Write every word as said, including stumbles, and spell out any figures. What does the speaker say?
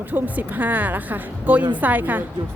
ทุ่มสิบห้าแล้วค่ะ Go inside ค่ะ.